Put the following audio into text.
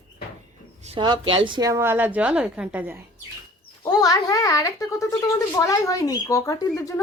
সব ক্যালসিয়ামওয়ালা জল ওইখানটা যায়। ও আর হ্যাঁ, আর একটা কথা তো তোমাদের বলাই হয়নি, ককাটেলদের জন্য।